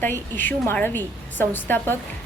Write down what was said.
ताई इशू माळवी, संस्थापक.